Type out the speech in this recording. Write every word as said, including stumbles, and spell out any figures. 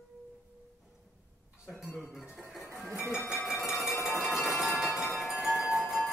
Second movement.